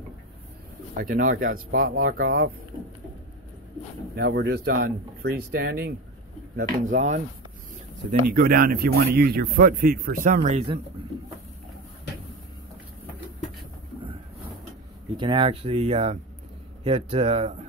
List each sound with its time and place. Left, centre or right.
0.9 s speech: right
4.1 s speech: right
15.1 s speech: right